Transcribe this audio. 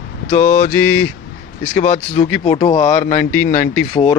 तो जी इसके बाद सुजुकी पोठोहार 1994।